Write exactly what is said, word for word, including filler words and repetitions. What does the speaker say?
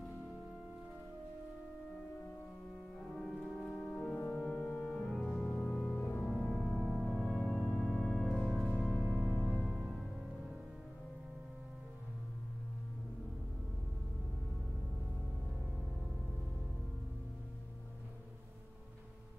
(no speech)